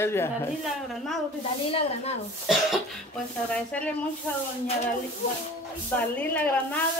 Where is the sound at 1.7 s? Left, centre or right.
Left.